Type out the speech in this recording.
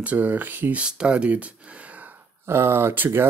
He studied together.